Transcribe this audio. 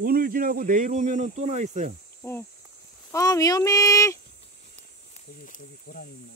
오늘 지나고 내일 오면은 또 나 있어요. 아, 위험해. 저기 고라니 있나.